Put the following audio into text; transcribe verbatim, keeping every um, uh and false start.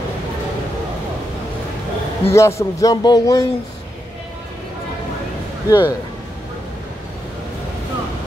You got some jumbo wings? Yeah.